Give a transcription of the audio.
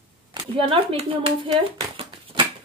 You are not making a move here.